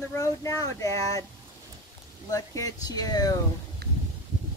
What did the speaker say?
The road now, Dad. Look at you.